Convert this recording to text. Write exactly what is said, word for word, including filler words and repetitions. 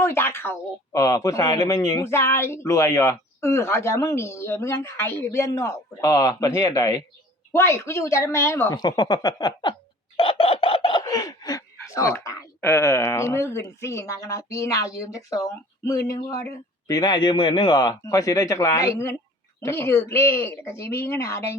รู้จักเขา อ๋อผู้ชายหรือแม่หญิง ผู้ชาย รวยเหรอ เออเขาจะมึงหนีไปเมืองไทยไปเมืองนอก อ๋อประเทศไหน ห้วยกูอยู่จันแมนบอก ซ้อตาย เออเออเอา มีมือขึ้นสี่นักนะปีหน้ายืมจักสองหมื่นหนึ่งพอเด้อ ปีหน้ายืมหมื่นนึงเหรอค่อยสิได้จักล้าน ได้เงินมึงนี่ถือเลขแล้วก็สิมีเงินหาได้